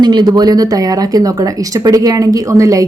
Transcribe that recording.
നിങ്ങൾ ഇതുപോലെ ഒന്ന് തയ്യാറാക്കി നോക്കണം. ഇഷ്ടപ്പെടുകയാണെങ്കിൽ ഒന്ന് ലൈക്ക്